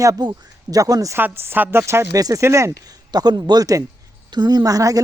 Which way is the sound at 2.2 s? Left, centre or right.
Right.